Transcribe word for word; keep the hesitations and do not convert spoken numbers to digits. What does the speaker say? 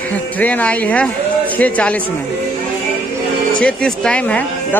Train आई है छः चालीस में, छः तीस टाइम है।